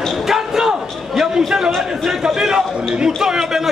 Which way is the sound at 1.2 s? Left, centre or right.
Centre.